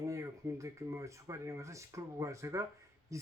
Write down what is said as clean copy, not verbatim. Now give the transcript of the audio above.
국민들께 뭐 추가되는 것은 10% 부가세가.